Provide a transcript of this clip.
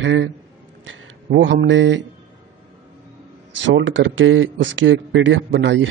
हैं वो हमने सोल्ड करके उसकी एक PDF बनाई।